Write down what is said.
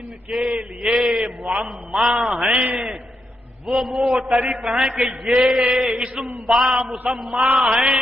इनके लिए मुअम्मा हैं, वो मोतरिफ हैं कि ये इस्म बा मुसम्मा हैं।